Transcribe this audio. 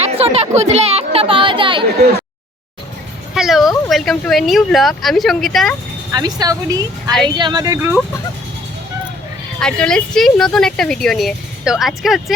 100টা খুঁজলে একটা পাওয়া যায়। Hello, welcome to a new blog. আমি সঙ্গীতা। আমি শ্রাবণী, আর এই যে আমাদের গ্রুপ। আর চলে এসেছি নতুন একটা ভিডিও নিয়ে। তো আজকে হচ্ছে